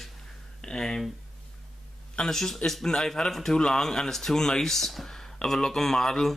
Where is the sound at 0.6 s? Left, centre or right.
Centre.